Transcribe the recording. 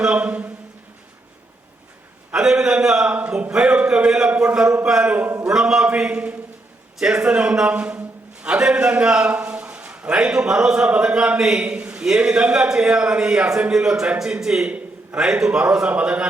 ఉన్నాం. అదేవిధంగా 31,000 కోట్ల రూపాయలు రుణమాఫీ చేస్తూనే ఉన్నాం. అదేవిధంగా రైతు భరోసా పథకాన్ని ఏ విధంగా చేయాలని అసెంబ్లీలో చర్చించి రైతు భరోసా పథకాన్ని.